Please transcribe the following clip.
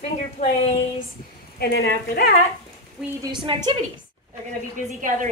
Finger plays, and then after that, we do some activities. They're going to be busy gathering.